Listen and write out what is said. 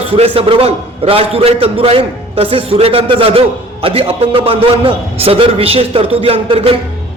सुरेश सब्रवाल, राजदुराई तंदुरायन तसेच सूर्यकांत जाधव आदी अपंग बांधवांना सदर विशेष तरतुदी अंतर्गत.